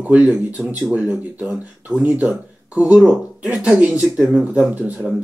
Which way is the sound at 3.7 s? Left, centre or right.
Centre.